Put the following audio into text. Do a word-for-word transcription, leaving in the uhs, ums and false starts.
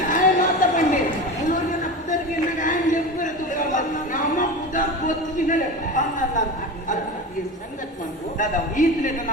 ಆಯ್ ಮಾತ ಬಂಡೆ ಮುನ್ನೂರು ಜನ ಪುದರ್ಗೆ ಎನ್ನಾಗ ಆಯನ್ ಲೆಪ್ಪರ ತುಕ್ಕ ನಮ್ಮ ಪುದರ್ ಗೊತ್ತಿನ ಲೆಪ್ಪ. ಸಂಗತ್ ಮಂತು. ದಾದ. ಈತ್ನೆಟ.